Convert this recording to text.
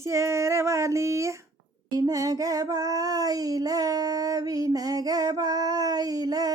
शेरवाली। बिनग बाईल बिनग बाईल।